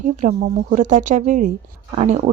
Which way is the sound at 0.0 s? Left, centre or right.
Right.